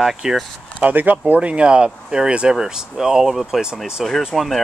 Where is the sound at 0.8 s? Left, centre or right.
Right.